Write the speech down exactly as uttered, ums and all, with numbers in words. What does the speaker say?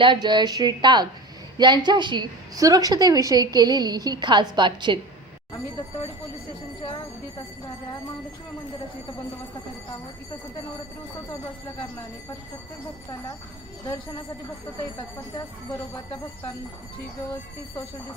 जयश्री टाक यांच्याशी सुरक्षतेविषयी केलेली ही खास बातचीत. आम्ही दत्तवाडी पोलीस स्टेशनच्या हद्दीत असणाऱ्या महालक्ष्मी मंदिराची इथं बंदोबस्त करत आहोत. इथं सध्या नवरात्री उत्सव चालू असल्या कारणाने प्रत्येक भक्ताला दर्शनासाठी भक्त तर येतात, पण त्याचबरोबर त्या भक्तांची व्यवस्थित सोशल.